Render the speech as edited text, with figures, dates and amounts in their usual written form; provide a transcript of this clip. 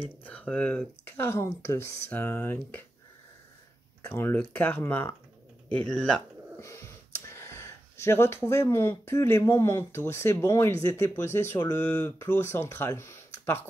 Chapitre 45, quand le karma est là. J'ai retrouvé mon pull et mon manteau. C'est bon, ils étaient posés sur le plot central. Par